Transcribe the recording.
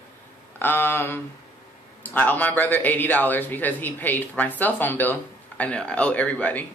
I owe my brother $80 because he paid for my cell phone bill. I know, I owe everybody.